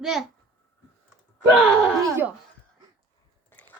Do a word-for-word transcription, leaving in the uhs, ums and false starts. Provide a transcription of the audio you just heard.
Ve. Video.